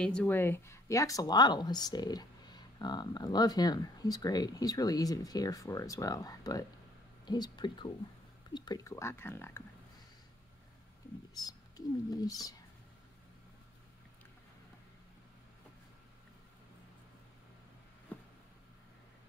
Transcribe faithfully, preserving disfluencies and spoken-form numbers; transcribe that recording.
Fades away. The axolotl has stayed. Um, I love him. He's great. He's really easy to care for as well, but he's pretty cool. He's pretty cool. I kinda like him. Give me this. Give me this.